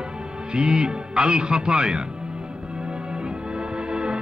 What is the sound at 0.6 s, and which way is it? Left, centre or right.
Speech, right.